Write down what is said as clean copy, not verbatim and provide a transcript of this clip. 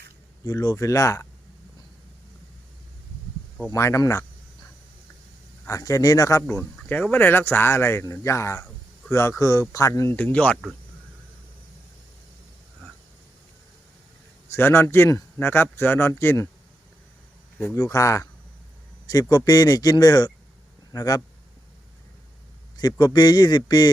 ยูโรฟิล่า พวกไม้น้ำหนัก อ่ะแค่นี้นะครับดุนแกก็ไม่ได้รักษาอะไรหญ้าเครือคือพันถึงยอดดุน เสือนอนกินนะครับ เสือนอนกิน ปลูกยูคา10 กว่าปีนี่กินไปเหอะนะครับ10 กว่าปี20 ปี